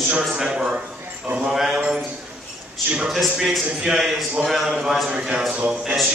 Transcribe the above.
Insurance Network of Long Island. She participates in PIA's Long Island Advisory Council, and she